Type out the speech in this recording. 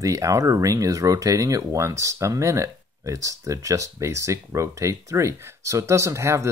The outer ring is rotating it once a minute. It's the just basic rotate3. So it doesn't have